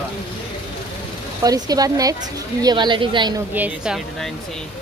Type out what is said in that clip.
और इसके बाद नेक्स्ट ये वाला डिज़ाइन हो गया इसका। डिज़ाइन से।